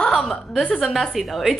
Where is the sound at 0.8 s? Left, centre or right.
Centre.